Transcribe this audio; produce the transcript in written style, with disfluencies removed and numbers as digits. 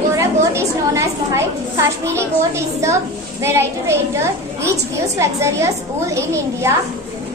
Angora goat is known as Mohai. Kashmiri goat is the variety rater which gives luxurious wool in India.